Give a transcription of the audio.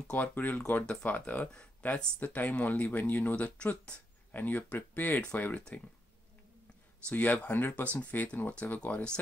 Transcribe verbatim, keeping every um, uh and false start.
Incorporeal God the Father, that's the time only when you know the truth and you are prepared for everything. So you have one hundred percent faith in whatever God has said.